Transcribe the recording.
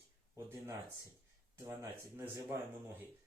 11, 12. Не згибаємо ноги.